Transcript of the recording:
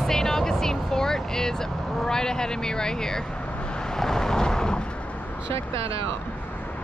St. Augustine Fort is right ahead of me right here. Check that out.